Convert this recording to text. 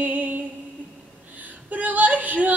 Провожали.